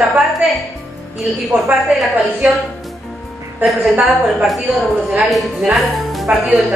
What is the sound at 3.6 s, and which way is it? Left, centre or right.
A woman's voice, centre.